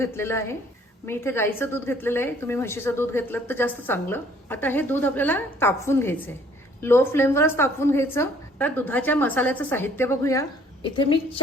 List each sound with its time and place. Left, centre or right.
0.0 s a woman's voice: centre